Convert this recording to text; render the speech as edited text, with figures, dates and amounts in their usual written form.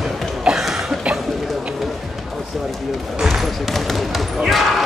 Outside of the.